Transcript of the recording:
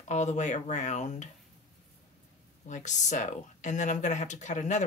all the way around like so. And then I'm going to have to cut another